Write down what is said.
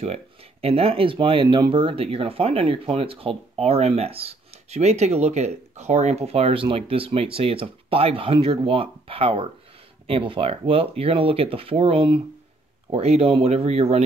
To it. And that is by a number that you're going to find on your components called RMS. So you may take a look at car amplifiers and like this might say it's a 500 watt power amplifier. Well, you're going to look at the 4 ohm or 8 ohm, whatever you're running.